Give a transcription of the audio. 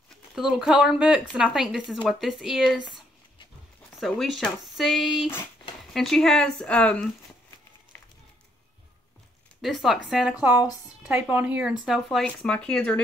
The little coloring books, and I think this is what this is. So we shall see. And she has this like Santa Claus tape on here and snowflakes. My kids are